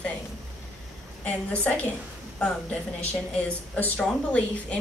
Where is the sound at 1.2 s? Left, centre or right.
Centre.